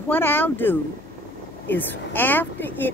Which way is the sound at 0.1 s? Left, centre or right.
Centre.